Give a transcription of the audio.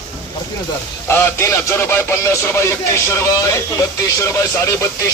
हा, 3000 रुपये, 50 रुपये, 3100 रुपये, 3200 रुपये, 32.5.